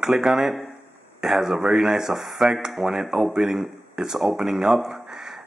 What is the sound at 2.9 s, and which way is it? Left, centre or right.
Speech, right.